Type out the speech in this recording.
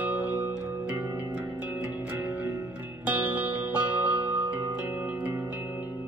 (no speech)